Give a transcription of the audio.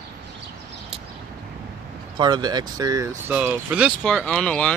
Part of the exterior. So for this part, I don't know why.